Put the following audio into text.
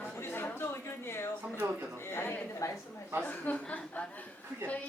우리 3조 의견이에요. 3조 의견. 예. 아니 근데 말씀하세요. 말씀 크게. 저희.